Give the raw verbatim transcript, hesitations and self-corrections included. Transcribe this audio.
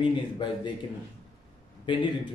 Mean is by they can bend it into.